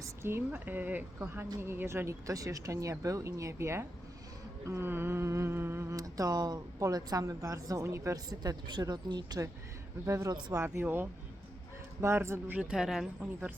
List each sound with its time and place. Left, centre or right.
0.0 s a woman's voice: right
8.3 s a woman's voice: right
10.6 s a woman's voice: right
12.7 s speech: centre